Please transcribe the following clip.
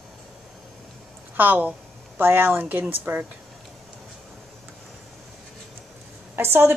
Howl by Allen Ginsberg. I saw the